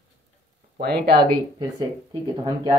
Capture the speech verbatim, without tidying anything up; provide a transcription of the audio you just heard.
Point आ गई फिर से, ठीक है। तो हम क्या